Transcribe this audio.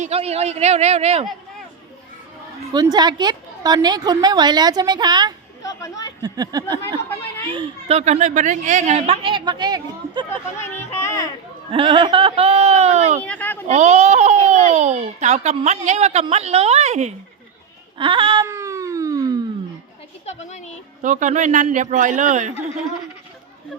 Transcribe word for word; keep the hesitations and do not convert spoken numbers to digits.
อีกเอาอีกเอาอีกเร็วเร็วเร็วคุณชากิดตอนนี้คุณไม่ไหวแล้วใช่ไหมคะ ตัวก่อนหน่อยลงไหมตัวก่อนหน่อยไหน ตัวกันหน่อยบริงเองไงบักเอกบักเอก ตัวก่อนหน่อยนี้ค่ะ โอ้ นี้นะคะคุณ โอ้เจ้ากำมัดไงว่ากำมัดเลยอ้าม แต่คิดตัวก่อนหน่อยนี้ ตัวกันหน่อยนั้นเรียบร้อยเลย